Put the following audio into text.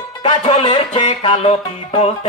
কাজলের চেয়ে কালো কি বলতে।